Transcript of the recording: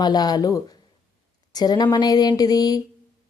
కమలాలు. చరణం అనేది ఏంటిది?